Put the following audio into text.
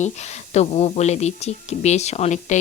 তবুও বলে দিচ্ছি, বেশ অনেকটাই।